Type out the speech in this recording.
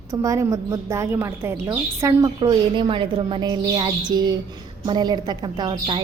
ತುಂಬಾ ಮುದ್ದು ಮುದ್ದಾಗಿ ಮಾಡ್ತಾಯಿದ್ಲು. ಸಣ್ಣ ಮಕ್ಕಳು ಏನೇ ಮಾಡಿದರು ಮನೆಯಲ್ಲಿ ಅಜ್ಜಿ, ಮನೇಲಿರ್ತಕ್ಕಂಥ ಅವ್ರ ತಾಯಿ.